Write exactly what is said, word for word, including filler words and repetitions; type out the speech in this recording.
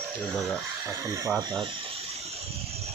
हे बघा, आपण पाहतात.